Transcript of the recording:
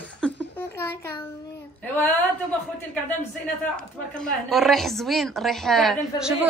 ايوا أنتم اخوتي القعدة مزينة تبارك الله هنا. والريح زوين، الريح. شوفوا.